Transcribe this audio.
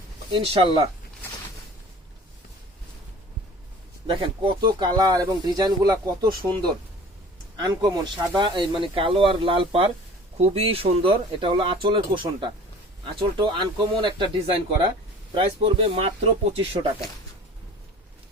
ইনশাল্লাহ। দেখেন কত কালার এবং ডিজাইনগুলা কত সুন্দর, আনকমন। সাদা মানে কালো আর লাল পার, খুবই সুন্দর। এটা হলো আঁচলের পোষণটা, আঁচলটাও আনকমন একটা ডিজাইন করা। প্রাইস পড়বে মাত্র 2500 টাকা।